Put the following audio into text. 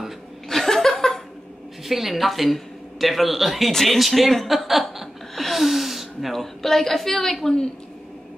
If you're feeling nothing, definitely ditch him. No. But like, I feel like when.